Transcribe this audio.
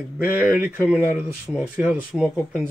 Barely coming out of the smoke. See how the smoke opens